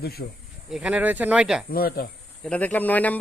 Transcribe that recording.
200। এখানে রয়েছে 9টা। 9টা। এটা দেখলাম 9 নাম্বার।